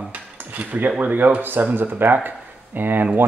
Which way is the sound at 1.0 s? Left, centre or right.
Right.